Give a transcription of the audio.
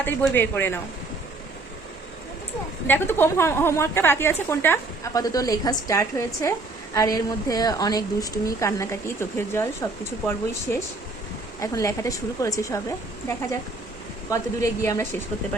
তাড়াতাড়ি বই বের করে নাও। দেখো তো কম হোমওয়ার্কটা বাকি আছে কোনটা। আপাতত লেখা স্টার্ট হয়েছে, আর এর মধ্যে অনেক দুষ্টুমি, কান্নাকাটি, চোখের জল সব কিছু পর্বই শেষ। এখন লেখাটা শুরু করেছে সবে, দেখা যাক কত দূরে গিয়ে আমরা শেষ করতে পারি।